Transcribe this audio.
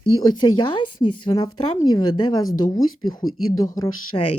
І оця ясність, вона в травні веде вас до успіху і до грошей.